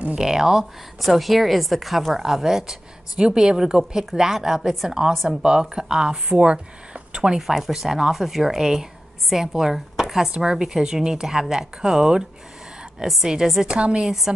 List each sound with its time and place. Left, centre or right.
0.1 s a woman's voice: centre
5.1 s speech: centre
5.4 s a woman's voice: centre
7.3 s a woman's voice: centre
13.7 s a woman's voice: right